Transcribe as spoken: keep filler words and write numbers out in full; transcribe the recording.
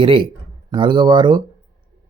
గిరి. నాలుగోవారు.